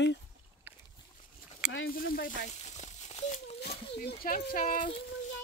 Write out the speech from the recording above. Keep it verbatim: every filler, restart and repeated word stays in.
باي، نقول لهم bye bye، ciao ciao.